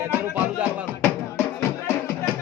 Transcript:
પાલું ચાલવાનું.